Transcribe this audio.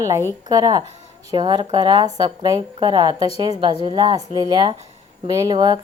Like करा, share करा, subscribe करा. तसेच बाजूला असलेल्या बेलवर.